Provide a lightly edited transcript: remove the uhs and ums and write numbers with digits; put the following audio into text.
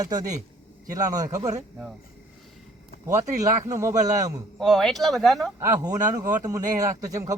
તો દે, કેટલાનો છે ખબર છે? 35 લાખ નો મોબાઈલ લાવ્યો હું. ઓ, એટલા બધાનો? આ હોનાનું કવર તો હું નહીં રાખતો, જેમ ખબર.